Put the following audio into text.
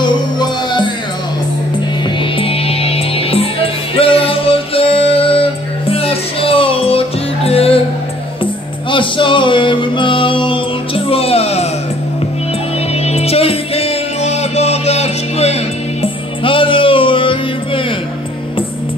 Who I am. Well, I was there and I saw what you did. I saw it with my own two eyes. So you can't wipe off that squint. I know where you've been.